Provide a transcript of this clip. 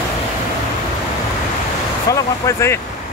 Fala alguma coisa aí.